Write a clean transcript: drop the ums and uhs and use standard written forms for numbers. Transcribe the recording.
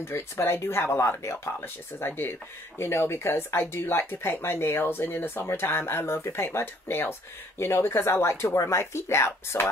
But I do have a lot of nail polishes, as I do, you know, because I do like to paint my nails, and in the summertime I love to paint my toenails, you know, because I like to wear my feet out. So